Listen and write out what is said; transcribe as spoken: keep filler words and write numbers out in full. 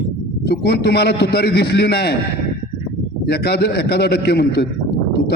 चुकून तुम्हाला तुतारी दिसली नाही, एखादं एखादा टक्के म्हणतोय. तुतारी.